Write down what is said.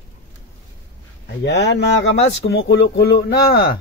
Ayan mga kamads, kumukulo-kulo na.